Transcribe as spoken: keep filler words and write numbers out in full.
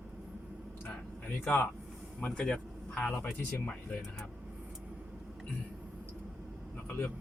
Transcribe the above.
อ่าอันนี้ก็มันก็จะพาเราไปที่เชียงใหม่เลยนะครับ เราก็เลือก